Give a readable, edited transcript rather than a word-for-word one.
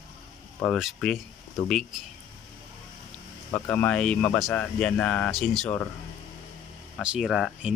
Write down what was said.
Power spray, tubig. Baka may mabasa diyan na sensor, masira.